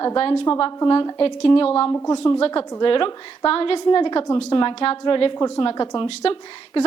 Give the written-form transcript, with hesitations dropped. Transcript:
Dayanışma Vakfı'nın etkinliği olan bu kursumuza katılıyorum. Daha öncesinde de katılmıştım ben. Kağıt rölyef kursuna katılmıştım. Güzel.